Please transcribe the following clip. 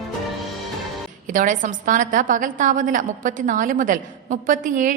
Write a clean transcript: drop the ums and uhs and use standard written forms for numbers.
ഇതോടെ സംസ്ഥാനത്ത് പകൽ താപനില 34 മുതൽ 37.